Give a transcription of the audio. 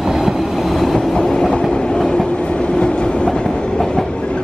(no speech)